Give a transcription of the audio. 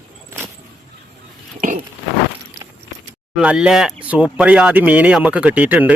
നല്ല സൂപ്പർ യാതി മീൻ നമുക്ക് കിട്ടിയിട്ടുണ്ട്.